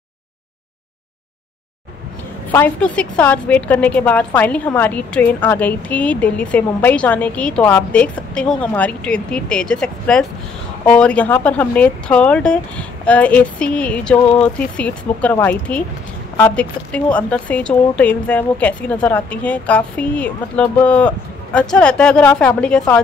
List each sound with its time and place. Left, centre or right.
2.5 s a woman's voice: centre